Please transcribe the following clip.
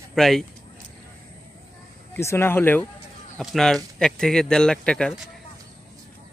প্রায় কিছু না হলেও আপনার 1 থেকে 1.5 লাখ টাকার।